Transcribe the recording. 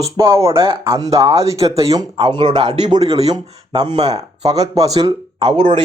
புஷ்பாவோட அந்த ஆதிக்கத்தையும் அவங்களோட அடிபொடிகளையும் நம்ம ஃபகத் பாசில் அவருடைய